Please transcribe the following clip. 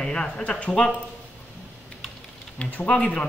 아니라 살짝 조각, 네, 조각이 들어간다.